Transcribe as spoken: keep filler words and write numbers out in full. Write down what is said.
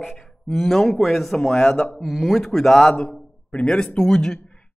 Não conheço essa moeda, muito cuidado. Primeiro estude